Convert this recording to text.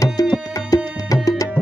(no speech)